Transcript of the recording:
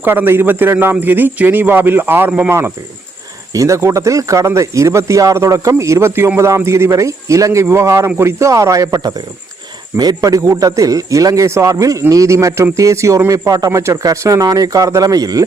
கடந்த 22ஆம் தேதி ஜெனீவாவில் ஆரம்பமானது. இந்த கூட்டத்தில் கடந்த 26 தொடக்கம் 29ஆம் தேதி வரை இலங்கை விவகாரம் குறித்து ஆராயப்பட்டது. மேற்படி கூட்டத்தில் இலங்கை சார்பில் நீதி மற்றும் தேசிய ஒருமைப்பாட்டு அமைச்சர் ஹர்ஷன நாணயக்கார தலைமையில்